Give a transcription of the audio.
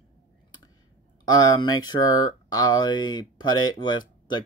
Make sure I put it with the